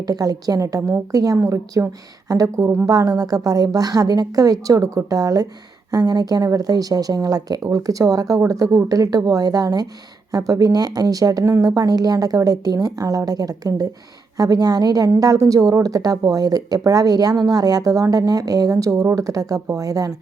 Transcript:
കളിക്കുകയാണ് കേട്ടോ. മൂക്ക് ഞാൻ മുറിക്കും, എന്റെ കുറുമ്പാണെന്നൊക്കെ പറയുമ്പോൾ അതിനൊക്കെ വെച്ച് കൊടുക്കും കേട്ടോ ആൾ. അങ്ങനെയൊക്കെയാണ് ഇവിടുത്തെ വിശേഷങ്ങളൊക്കെ. ഓൾക്ക് ചോറൊക്കെ കൊടുത്ത് കൂട്ടിലിട്ട് പോയതാണ്. അപ്പോൾ പിന്നെ അനീഷേട്ടനൊന്ന് പണിയില്ലാണ്ടൊക്കെ ഇവിടെ എത്തിന്, ആളവിടെ കിടക്കുന്നുണ്ട്. അപ്പോൾ ഞാൻ രണ്ടാൾക്കും ചോറ് കൊടുത്തിട്ടാണ് പോയത്. എപ്പോഴാണ് വരികയെന്നൊന്നും അറിയാത്തതുകൊണ്ട് തന്നെ വേഗം ചോറ് കൊടുത്തിട്ടൊക്കെ പോയതാണ്.